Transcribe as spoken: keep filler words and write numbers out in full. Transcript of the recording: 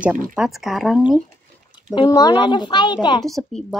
Jam empat sekarang nih baru pulang gitu. Dan itu sepi.